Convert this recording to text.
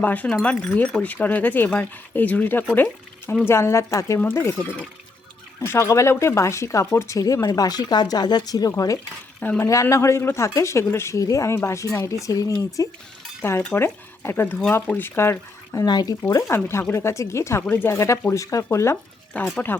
বাসন আমার ধুয়ে পরিষ্কার হয়ে গেছে। এবার এই ঝুড়িটা করে আমি জানলার তাকের মধ্যে রেখে দেবো। সকালবেলা উঠে বাসি কাপড় ছেড়ে, মানে বাসি কাজ যা যা ছিল ঘরে, মানে রান্নাঘরে যেগুলো থাকে সেগুলো সেরে আমি বাসি নাইটি ছেড়ে নিয়েছি। তারপরে একটা ধোয়া পরিষ্কার নাইটি পরে আমি ঠাকুরের কাছে গিয়ে ঠাকুরের জায়গাটা পরিষ্কার করলাম। তারপর।